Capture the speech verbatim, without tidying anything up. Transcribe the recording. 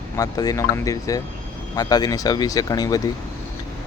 માતાજીનું મંદિર છે, માતાજીની છબી છે ઘણી બધી.